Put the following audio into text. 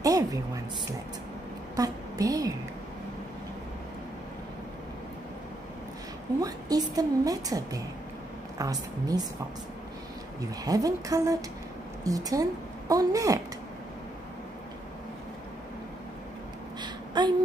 Everyone slept but Bear. "What is the matter, Bear?" asked Miss Fox. "You haven't colored, eaten, or napped." I